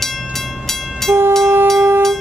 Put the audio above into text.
(no speech)